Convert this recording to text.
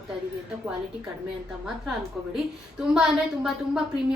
ಇದೀವಿ ಅಂತ ಕ್ವಾಲಿಟಿ ಕಡಿಮೆ ಅಂತ ಮಾತ್ರ ಅನ್ಕೋಬೇಡಿ. ತುಂಬ ಅಂದರೆ ತುಂಬ ತುಂಬ ಪ್ರೀಮಿಯಂ.